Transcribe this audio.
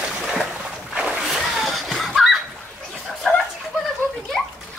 A! Jezu, Książki chyba na głowie, nie?